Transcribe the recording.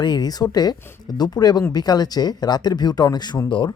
এই রিসোর্টে দুপুরে এবং বিকালের চেয়ে রাতের ভিউটা অনেক সুন্দর।